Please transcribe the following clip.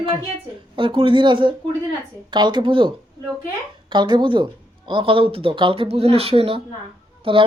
বাকি আছে। আচ্ছা, 20 দিন আছে। 20 দিন আছে। কালকে পুজো? লোকে। কালকে পুজো? আমার কথা উত্তর দাও, কালকে পুজো নিশ্চয়ই না? না। তাহলে।